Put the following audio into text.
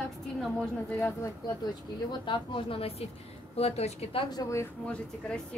Так стильно можно завязывать платочки. Или вот так можно носить платочки. Также вы их можете красиво.